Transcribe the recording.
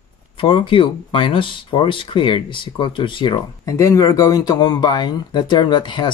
4 cubed minus 4 squared is equal to 0. And then we are going to combine the term that has